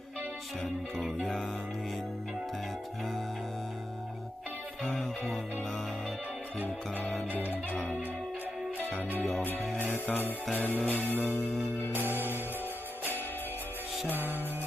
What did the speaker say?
ฉันก็ยังเห็นแต่เธอ ถ้าความรักคือการเดิมพัน ฉันยอมแพ้ตั้งแต่เริ่มเลย ฉัน